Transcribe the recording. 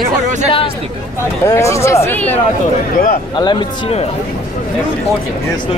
Εσείς και εσύ. Αλλά είμαι μιτσί εμένα. Όχι.